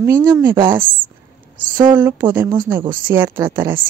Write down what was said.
Mí no me vas, solo podemos negociar tratar así.